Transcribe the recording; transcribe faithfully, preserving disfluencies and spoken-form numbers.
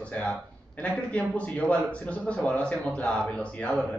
O sea, en aquel tiempo, si, yo, si nosotros evaluásemos la velocidad o el